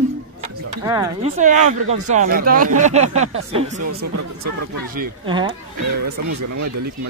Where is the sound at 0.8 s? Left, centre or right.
Centre.